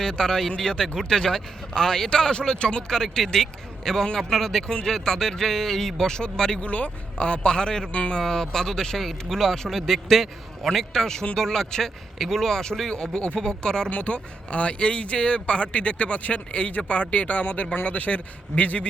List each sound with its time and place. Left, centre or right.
0.0 s speech: centre
4.6 s speech: left
4.9 s speech: centre
6.6 s speech: left; by 13.9 s centre
13.9 s speech: left